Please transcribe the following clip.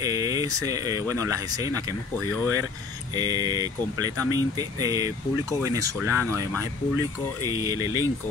Es, bueno, las escenas que hemos podido ver completamente público venezolano, además el público y el elenco.